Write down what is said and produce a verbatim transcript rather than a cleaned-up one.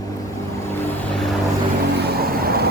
(no speech)